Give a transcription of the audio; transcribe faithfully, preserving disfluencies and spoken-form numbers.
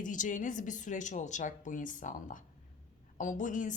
Edeceğiniz bir süreç olacak bu insanla. Ama bu insan